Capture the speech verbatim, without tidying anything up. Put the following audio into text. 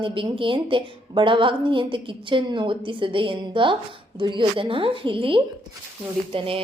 ಬೆಂಕಿಯಂತೆ ಬಡವಾಗ್ನಿಯಂತೆ ಕಿಚ್ಚನ್ನು ಹೊತ್ತಿಸದೆ ಎಂದ ದುರ್ಯೋಧನ ಇಲ್ಲಿ ನುಡಿತಾನೆ.